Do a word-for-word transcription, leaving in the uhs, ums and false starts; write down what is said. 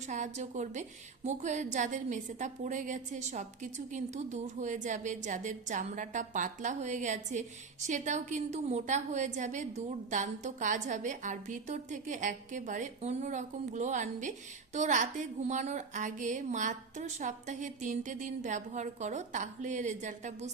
সাহায্য করবে। মুখের যাদের মেচেতা পড়ে গেছে সব কিছু কিন্তু দূর হয়ে যাবে, যাদের চামড়াটা পাতলা হয়ে গেছে সেটাও কিন্তু মোটা হয়ে যাবে, দুর্দান্ত কাজ হবে আর ভিতর থেকে একেবারে অন্যরকম গ্লো আনবে। তো রাতে ঘুমানোর আগে মাত্র সপ্তাহে তিনটে দিন ব্যবহার করো, তাহলে এর রেজাল্টটা বুঝতে।